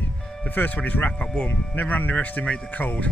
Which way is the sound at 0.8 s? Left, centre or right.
Left.